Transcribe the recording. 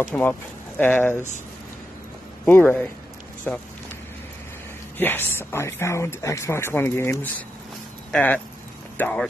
Came up as Blu-ray. So, yes, I found Xbox One games at Dollar.